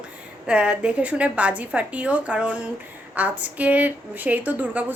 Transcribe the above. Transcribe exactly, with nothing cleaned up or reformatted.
দেখে শুনে বাজি ফাটিও, কারণ আজকে সেই তো দুর্গাপুজো।